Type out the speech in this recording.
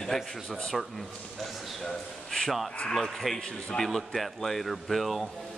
Pictures of certain shots and locations to be looked at later. Bill.